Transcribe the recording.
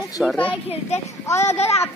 Free fire खेलते हैं। और अगर आप।